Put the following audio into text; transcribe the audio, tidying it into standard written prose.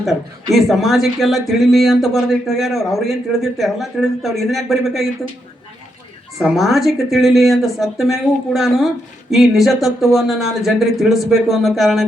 ಈ ಸಮಾಜಕ್ಕೆಲ್ಲ ತಿಳಿಲಿ ಅಂತ ಬರೆದಿಟ್ಟು ಹೋಗ್ಯಾರ ಅವ್ರು. ಅವ್ರಿಗೇನು ತಿಳಿದಿತ್ತು? ಎಲ್ಲ ತಿಳಿದಿತ್ತು ಅವ್ರು. ಇದನ್ನ ಯಾಕೆ ಬರಿಬೇಕಾಗಿತ್ತು? ಸಮಾಜಕ್ಕೆ ತಿಳಿಲಿ ಅಂತ ಸತ್ತ ಮ್ಯಾಗೂ ಕೂಡ ಈ ನಿಜ ತತ್ವವನ್ನು ನಾನು ಜನರಿಗೆ ತಿಳಿಸ್ಬೇಕು ಅನ್ನೋ ಕಾರಣ.